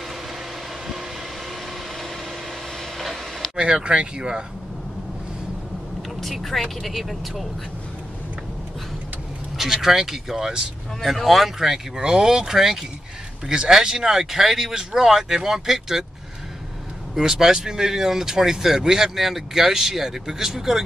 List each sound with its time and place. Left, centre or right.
3.0 s a sound: centre
3.5 s speech: right
6.2 s speech: centre
9.6 s speech: centre
11.0 s speech: centre
12.0 s speech: centre
17.1 s speech: centre